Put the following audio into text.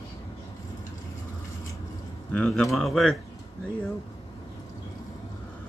You wanna come over? There you go.